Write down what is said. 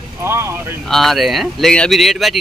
हाँ, आ रहे हैं, लेकिन अभी रेट बैठी।